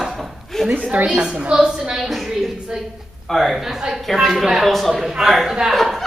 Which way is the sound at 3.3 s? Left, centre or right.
Centre.